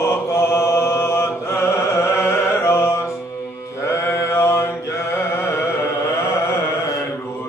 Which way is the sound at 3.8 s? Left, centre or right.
Left.